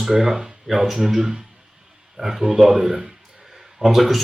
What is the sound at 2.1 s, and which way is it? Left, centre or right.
Speech, centre.